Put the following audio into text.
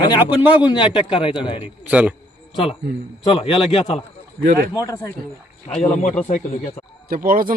आणि आपण मागून अटॅक करायचा डायरेक्ट. चल. चला चला, याला घ्या, चला. मोटरसायकल. हा, याला मोटरसायकल घ्या, चला. त्या पोराचं.